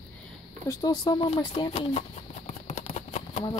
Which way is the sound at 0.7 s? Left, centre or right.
Centre.